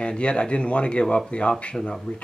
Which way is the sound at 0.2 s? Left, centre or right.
Left.